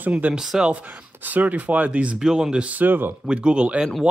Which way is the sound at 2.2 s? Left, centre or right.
Centre.